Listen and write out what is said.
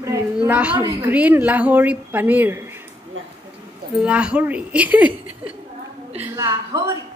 Green Lahori paneer. Lahori. Lahori.